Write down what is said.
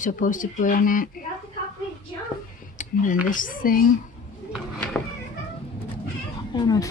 Supposed to put on it. And then this thing. I don't know if